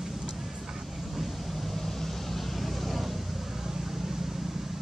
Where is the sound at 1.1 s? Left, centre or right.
Centre.